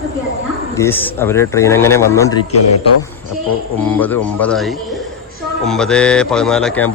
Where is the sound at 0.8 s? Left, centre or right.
Centre.